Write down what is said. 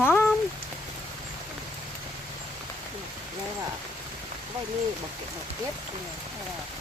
อม ยายว่า ไว้นี่บ่เก็บ บ่เก็บเนี่ย เพราะว่า